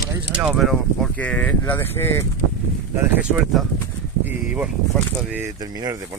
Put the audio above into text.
No, pero porque la dejé suelta y bueno, falta de terminar de poner.